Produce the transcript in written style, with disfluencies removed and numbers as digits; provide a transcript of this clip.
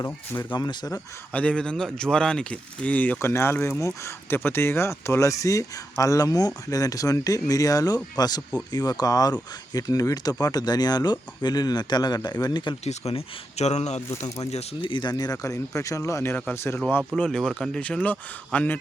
మీరు గమనిస్తారు. అదేవిధంగా జ్వరానికి ఈ యొక్క నేలవేము, తిప్పతీగ, తులసి, అల్లము లేదంటే శొంఠి, మిరియాలు, పసుపు, ఇవి ఒక 6 వీటితో పాటు ధనియాలు, వెల్లుల్లి, తెల్లగడ్డ ఇవన్నీ కలిపి తీసుకొని జ్వరంలో అద్భుతంగా పనిచేస్తుంది. ఇది అన్ని రకాల ఇన్ఫెక్షన్లు, అన్ని రకాల శరీర వాపులు, లివర్ కండిషన్లో అన్ని.